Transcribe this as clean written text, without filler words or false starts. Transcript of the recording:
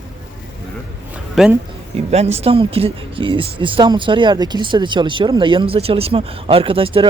Buyurun. Ben İstanbul Sarıyer'de kilisede çalışıyorum da yanımızda çalışma arkadaşları.